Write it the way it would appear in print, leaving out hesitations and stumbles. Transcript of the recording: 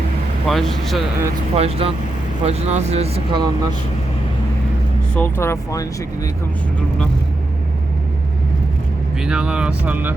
Evet, PAJ'ın az ilerisi kalanlar. Sol taraf aynı şekilde yıkılmış bir durumda. Binalar hasarlı.